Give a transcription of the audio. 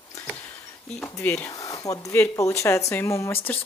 И дверь. Вот дверь, получается, ему в мастерскую.